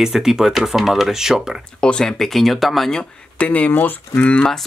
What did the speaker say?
Este tipo de transformadores chopper, o sea, en pequeño tamaño, tenemos más